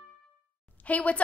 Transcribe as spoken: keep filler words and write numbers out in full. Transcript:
Hey, what's